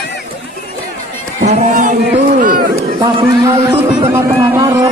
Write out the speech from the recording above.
Caranya itu kakinya itu di tengah-tengah karung.